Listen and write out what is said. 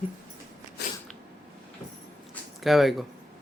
काय बायको?